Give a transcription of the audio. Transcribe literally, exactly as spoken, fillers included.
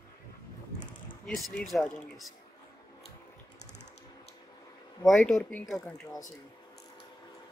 ये स्लीव्स आ जाएंगे इसके, वाइट और पिंक का कंट्रास्ट है ये।